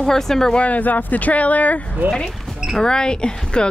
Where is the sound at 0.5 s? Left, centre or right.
Left.